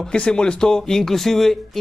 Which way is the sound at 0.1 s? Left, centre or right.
Left.